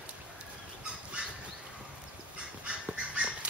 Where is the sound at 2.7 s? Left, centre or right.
Right.